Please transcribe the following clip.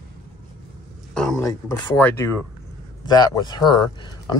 Before I do that with her, I'm